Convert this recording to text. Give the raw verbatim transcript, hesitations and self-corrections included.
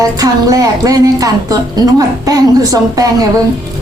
ครั้งแรกเลยในการตัวนวดแป้งผสมแป้งให้เบิ่ง